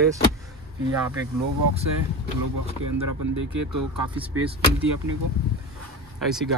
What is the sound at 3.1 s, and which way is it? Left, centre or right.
Speech, right.